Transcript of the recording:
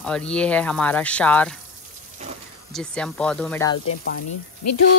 और ये है हमारा शार जिससे हम पौधों में डालते हैं पानी। मिठू।